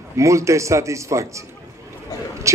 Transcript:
Multe satisfacții.